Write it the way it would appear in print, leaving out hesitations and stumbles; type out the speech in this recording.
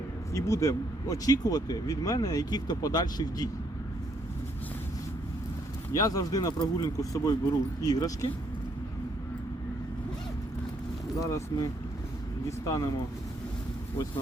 І буде очікувати від мене яких-то подальших дій. Я завжди на прогулянку з собою беру іграшки. Зараз ми дістанемо ось.